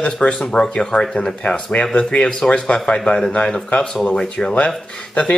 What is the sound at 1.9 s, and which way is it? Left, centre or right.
Speech, left.